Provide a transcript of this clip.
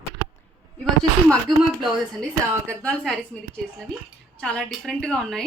ఇవి వచ్చేసి mug mug blouses అండి. గద్వాల్ శారీస్ మీద చేసినవి, చాలా డిఫరెంట్గా ఉన్నాయి.